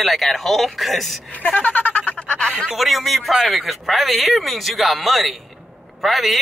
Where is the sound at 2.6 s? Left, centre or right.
Centre.